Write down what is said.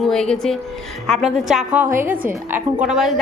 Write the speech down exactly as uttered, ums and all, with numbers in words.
হয়ে গেছে। আপনাদের চা খাওয়া হয়ে গেছে? এখন কটা বাজে?